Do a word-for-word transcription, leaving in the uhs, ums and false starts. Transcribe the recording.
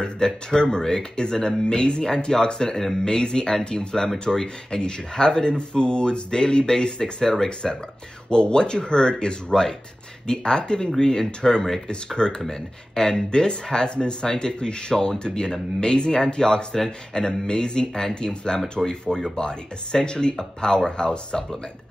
That turmeric is an amazing antioxidant, an amazing anti-inflammatory, and you should have it in foods, daily basis, et cetera, et cetera. Well, what you heard is right. The active ingredient in turmeric is curcumin, and this has been scientifically shown to be an amazing antioxidant and amazing anti-inflammatory for your body, essentially a powerhouse supplement.